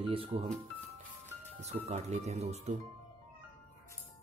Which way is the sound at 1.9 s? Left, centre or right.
Right.